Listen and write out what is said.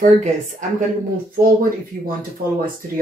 Virgos, I'm going to move forward. If you want to follow us to the